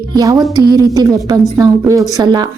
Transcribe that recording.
ಯಾವತ್ತೂ ಈ ರೀತಿ ವೆಪನ್ಸ್ನ ಉಪಯೋಗಿಸಲ್ಲ.